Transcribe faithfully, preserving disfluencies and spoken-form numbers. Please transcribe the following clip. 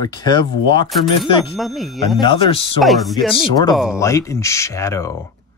A Kev Walker mythic. Mamma mia, Another sword. We get Sword of Light and Shadow.